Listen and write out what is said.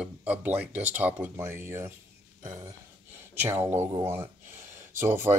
a blank desktop with my channel logo on it. So if I